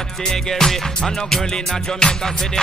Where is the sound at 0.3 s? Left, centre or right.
Centre.